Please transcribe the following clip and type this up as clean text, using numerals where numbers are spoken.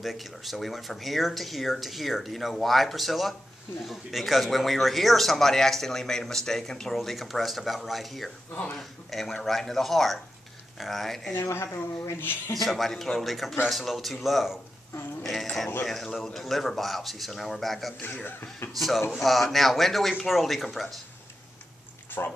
Clavicular. So we went from here to here to here. Do you know why, Priscilla? No. Because when we were here, somebody accidentally made a mistake and pleural decompressed about right here. Oh, man. And went right into the heart. All right. And then what happened when we were in here? Somebody pleural decompressed a little too low. And a little liver biopsy. So now we're back up to here. So now when do we pleural decompress? Trauma.